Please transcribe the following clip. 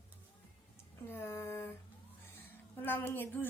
Вона мені дуже.